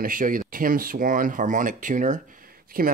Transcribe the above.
Going to show you the Tim Swan harmonic tuner. This came out.